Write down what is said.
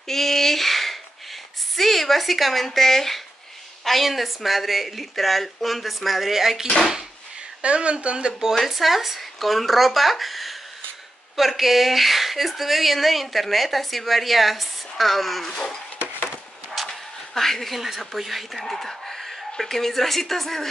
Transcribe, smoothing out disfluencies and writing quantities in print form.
Y sí, básicamente hay un desmadre, literal, un desmadre. Aquí hay un montón de bolsas con ropa, porque estuve viendo en internet así varias... Ay, déjenlas apoyo ahí tantito, porque mis bracitos me duelen.